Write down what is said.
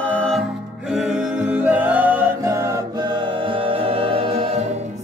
Who are the birds?